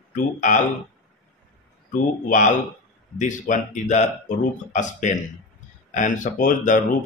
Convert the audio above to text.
Two wall, this one is the roof span. And suppose the roof